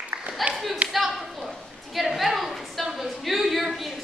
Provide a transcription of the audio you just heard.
Let's move south to Florida to get a better look at some of those new European